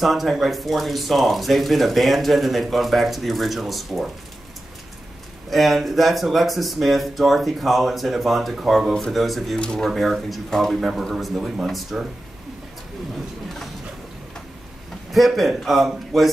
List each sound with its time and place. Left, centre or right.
0.0 s speech: centre
5.5 s speech: centre
9.6 s speech: centre
9.8 s speech: centre
10.8 s a man's voice: centre
11.3 s a man's voice: centre
11.6 s speech: centre
15.1 s speech: centre